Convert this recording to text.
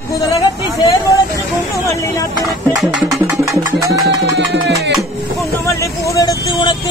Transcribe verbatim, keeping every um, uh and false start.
குதிரகத்தி சேர்வதற்கு குண்டு மல்லி நாட்டிருக்கேன். குண்டு மல்லி பூவெடுத்து உனக்கு.